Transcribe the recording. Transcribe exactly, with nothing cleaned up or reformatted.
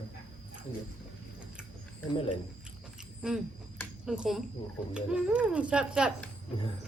ไม่ไม่เลย อืมมันขม มันขมเลย อืมแซ่บแซ่บ